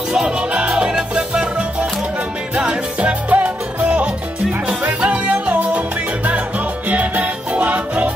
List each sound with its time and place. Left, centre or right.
0.1 s music: centre